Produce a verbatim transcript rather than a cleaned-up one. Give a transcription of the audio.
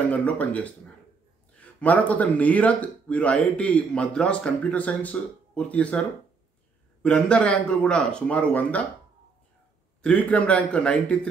రంగంలో పనిచేస్తున్నారు. మరొకతను నీరద్, వీరు IIT Madras computer science పూర్తి చేశారు. వీరందరి ర్యాంకులు కూడా సుమారు వంద. Trivikram rank ninety three.